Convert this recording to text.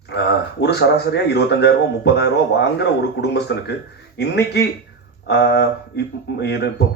ஒரு சராசரியாக 25,000 ரூபா 30,000 ரூபா வாங்குற ஒரு குடும்பஸ்தனுக்கு இன்னைக்கு இப்போ.